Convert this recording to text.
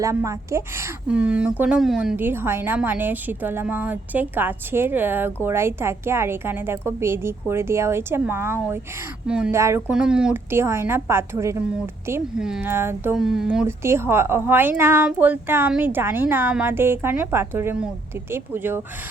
মাকে কোনো মন্দির হয় না, মানে শীতলা মা হচ্ছে গাছের গোড়ায় থাকে। আর এখানে দেখো বেদি করে দেওয়া হয়েছে মা ওই মন্দির, আর কোনো মূর্তি হয় না, পাথরের মূর্তি। তো মূর্তি হয় না বলতে আমি জানি না, আমাদের এখানে পাথরের মূর্তিতেই পুজো।